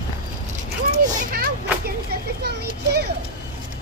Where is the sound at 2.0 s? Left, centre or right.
Right.